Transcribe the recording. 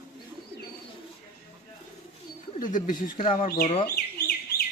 এটাতে বিশেষ করে আমার ঘর।